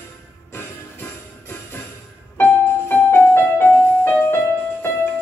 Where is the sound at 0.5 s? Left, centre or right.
Left.